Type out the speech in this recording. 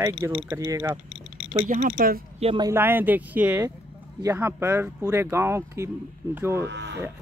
Like ज़रूर करिएगा। तो यहाँ पर ये महिलाएं देखिए, यहाँ पर पूरे गांव की जो।